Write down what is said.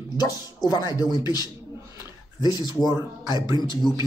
Just overnight, they will impeach him. This is what I bring to you people.